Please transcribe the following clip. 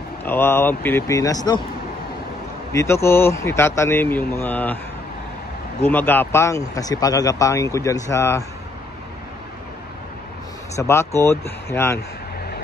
Kawawang Pilipinas, no? Dito ko itatanim yung mga gumagapang kasi pagagapangin ko dyan sa bakod. Yan.